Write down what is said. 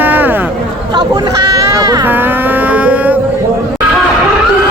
ขอบคุณค่ะ ขอบคุณครับ